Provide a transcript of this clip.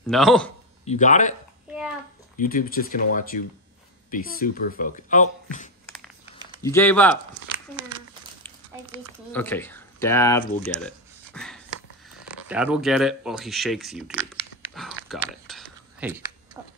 No? You got it? Yeah. YouTube's just going to watch you be super focused. Oh, you gave up. Yeah. I just Okay, Dad will get it. Dad will get it while he shakes YouTube. Oh, got it. Hey.